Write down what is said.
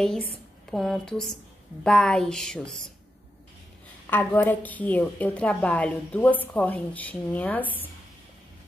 3 pontos baixos. Agora, aqui eu trabalho duas correntinhas.